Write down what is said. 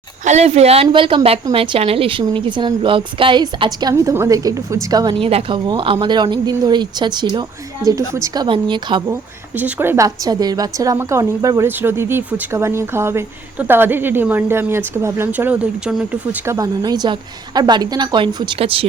Hello everyone, welcome back to my channel Ishimini kitchen and blogs. Guys, আজকে আমি তোমাদেরকে একটু ফুচকা বানিয়ে দেখাবো। আমাদের অনেক দিন ধরে ইচ্ছা ছিল যে একটু ফুচকা বানিয়ে খাবো, বিশেষ করে বাচ্চারা আমাকে অনেকবার বলেছিল দিদি ফুচকা বানিয়ে খাওয়াবে। তো তাদেরই ডিমান্ডে আমি আজকে ভাবলাম চলো ওদের জন্য একটু ফুচকা বানানোই যাক। আর বাড়িতে না কয়েন ফুচকা ছিল।